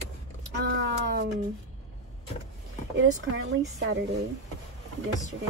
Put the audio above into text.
It is currently Saturday. Yesterday.